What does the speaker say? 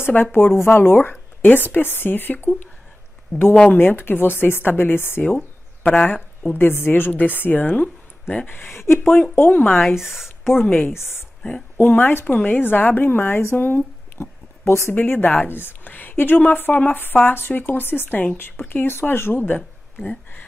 Você vai pôr o valor específico do aumento que você estabeleceu para o desejo desse ano, né? E põe ou mais por mês, né? O mais por mês abre mais possibilidades. E de uma forma fácil e consistente, porque isso ajuda, né?